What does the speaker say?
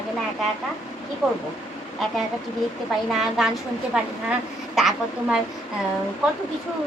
না একা একা, কী করবো? একা একা টিভি দেখতে পারি না, গান শুনতে পারি না, তারপর তোমার কত কিছু।